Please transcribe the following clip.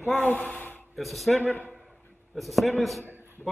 Cloud, as a server, as a service.